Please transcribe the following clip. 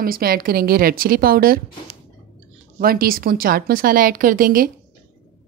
हम इसमें ऐड करेंगे red chilli powder, 1 teaspoon chaat masala add कर देंगे।